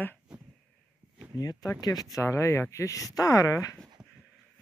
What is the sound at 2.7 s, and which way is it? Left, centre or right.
Speech, left.